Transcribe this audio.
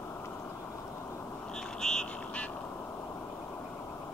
(no speech)